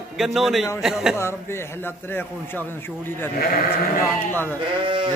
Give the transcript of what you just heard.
قنوني. ان شاء الله ربي يحل الطريق وان شاء الله نشوف وليداتنا. نتمنى الله.